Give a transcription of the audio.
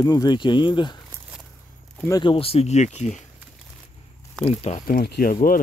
Não veio aqui ainda. Como é que eu vou seguir aqui? Então tá, estamos aqui agora.